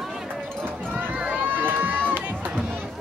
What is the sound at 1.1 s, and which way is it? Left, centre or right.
Run, right.